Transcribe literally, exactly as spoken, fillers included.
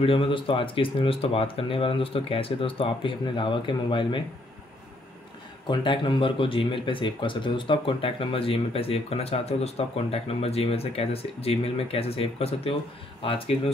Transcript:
Video में दोस्तों आज की इसमें दोस्तों बात करने वाला हूं दोस्तों कैसे दोस्तों आप भी अपने लावा के मोबाइल में कॉन्टैक्ट नंबर को जीमेल पे सेव कर सकते हो। दोस्तों आप कॉन्टैक्ट नंबर जीमेल पे सेव करना चाहते हो दोस्तों आप कॉन्टैक्ट नंबर जीमेल से कैसे जीमेल में कैसे सेव कर सकते हो आज के।